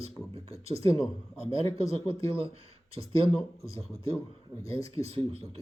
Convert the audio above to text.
Республіка. Частину Америка захватила, частину захватив Радянський Союз. Тобто